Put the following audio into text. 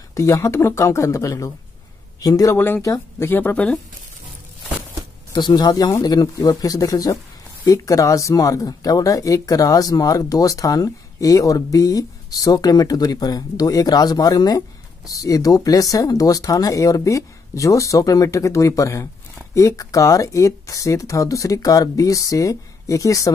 तो यहाँ तो हम लोग काम करें पहले लोग हिंदी वाला बोलेंगे क्या, देखिए यहाँ पर पहले तो समझा दिया हूँ, लेकिन एक बार फिर से देख लीजिए आप। एक राजमार्ग क्या बोल रहा है, एक राजमार्ग दो स्थान ए और बी 100 किलोमीटर दूरी पर है। दो एक राजमार्ग में ये दो प्लेस है, दो स्थान है ए और बी जो 100 किलोमीटर की दूरी पर है। एक कार ए से तथा दूसरी कार बी से एक ही समय।